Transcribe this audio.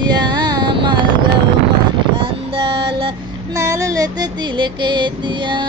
මල් ගවුමක් අන්දාලා නළලට තිලකය තියා.